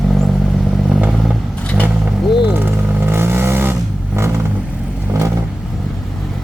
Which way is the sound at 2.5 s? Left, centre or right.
Right.